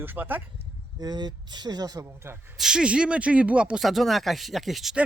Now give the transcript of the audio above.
Już ma, tak? Trzy za sobą, tak. Trzy zimy, czyli była posadzona jakieś 4.